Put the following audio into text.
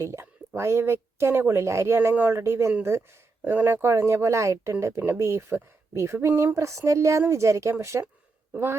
വായ വെക്കാനേ കൊള്ളില്ല. അരിയാണെങ്കിൽ ഓൾറെഡി വെന്ത് ഇങ്ങനെ കുഴഞ്ഞ പോലെ ആയിട്ടുണ്ട്. പിന്നെ ബീഫ് പിന്നെയും പ്രശ്നമില്ല എന്ന് വിചാരിക്കാം. പക്ഷെ വായ